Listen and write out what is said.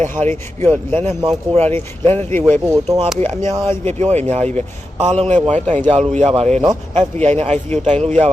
ဟာတွေပြီးတော့လက်နက်မှောင်ခိုတာတွေလက်နက်တွေဝယ်ဖို့တွန်းအားပေးအများကြီးပဲပြောရင်အများကြီးပဲအားလုံးလဲဝိုင်းတိုင်ကြလို့ရပါတယ်နော်။ FBI နဲ့ ICE ကိုတိုင်လို့ရ။